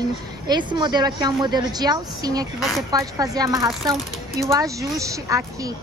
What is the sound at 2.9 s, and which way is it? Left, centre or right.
A woman's voice, centre.